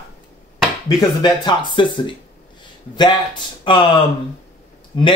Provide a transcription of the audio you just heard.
Because of that toxicity, that